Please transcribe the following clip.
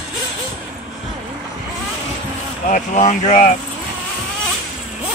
Oh, it's a long drop.